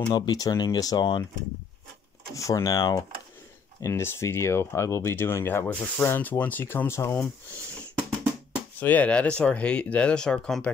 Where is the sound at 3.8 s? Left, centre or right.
Left.